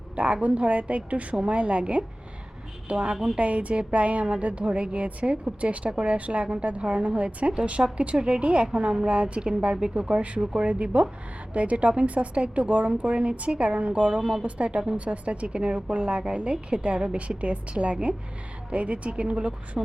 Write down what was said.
তো আগুন ধরাইতে একটু সময় লাগে। তো আগুনটা এই যে প্রায় আমাদের ধরে গিয়েছে, খুব চেষ্টা করে আসলে আগুনটা ধরানো হয়েছে। তো সব কিছু রেডি, এখন আমরা চিকেন বারবিকিউ করা শুরু করে দিব। তো এই যে টপিং সসটা একটু গরম করে নিচ্ছি, কারণ গরম অবস্থায় টপিং সসটা চিকেনের উপর লাগাইলে খেতে আরও বেশি টেস্ট লাগে। তো এই যে চিকেনগুলো খুব